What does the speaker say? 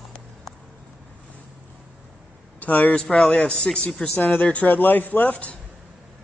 Tires probably have 60% of their tread life left.